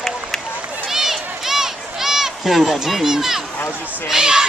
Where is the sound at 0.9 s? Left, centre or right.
Centre.